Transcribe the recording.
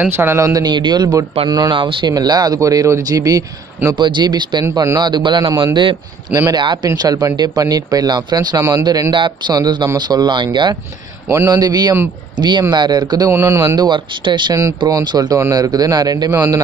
Friends, அதனால் வந்து நீங்கள் டியூவல் பூட் பண்ணணும்னு அவசியம் இல்லை. அதுக்கு ஒரு 20 GB 30 GB spend பண்ணணும். அதுக்கு பதிலாக நம்ம வந்து இந்த மாதிரி ஆப் இன்ஸ்டால் பண்ணிட்டு போயிடலாம். ஃப்ரெண்ட்ஸ், நம்ம வந்து ரெண்டு ஆப்ஸ் வந்து நம்ம சொல்லலாம். இங்கே ஒன்று வந்து விஎம் வேறு இருக்குது, இன்னொன்று வந்து ஒர்க் ஸ்டேஷன் ப்ரோன்னு சொல்லிட்டு ஒன்று இருக்குது. நான் ரெண்டுமே வந்து